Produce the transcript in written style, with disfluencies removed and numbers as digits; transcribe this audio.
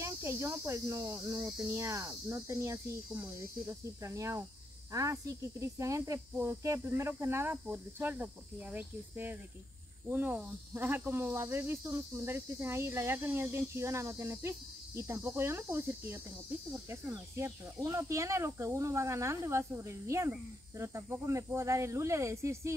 Que yo pues no tenía así como decirlo así planeado. Ah, sí, que Cristian entre. ¿Por qué? Primero que nada por el sueldo, porque ya ve que usted, de que uno, como habéis visto unos comentarios que dicen ahí, la Jacqueline es bien chillona, no tiene piso. Y tampoco yo no puedo decir que yo tengo piso, porque eso no es cierto. Uno tiene lo que uno va ganando y va sobreviviendo, pero tampoco me puedo dar el lule de decir sí.